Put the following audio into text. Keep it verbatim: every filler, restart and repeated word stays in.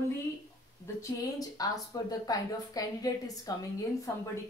Only the change as per the kind of candidate is coming in. Somebody.